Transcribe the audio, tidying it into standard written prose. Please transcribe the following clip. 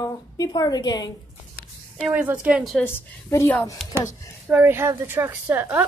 Be part of the gang. Anyways, let's get into this video because we already have the truck set up.